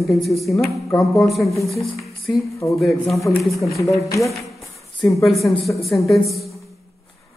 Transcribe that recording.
Sentences in a compound sentences. See how the example it is considered here. Simple sentence.